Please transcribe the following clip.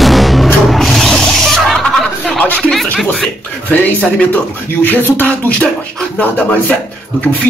As crenças que você vem se alimentando e os resultados delas nada mais é do que um